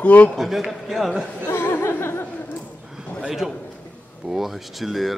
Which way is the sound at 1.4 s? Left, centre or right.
Left.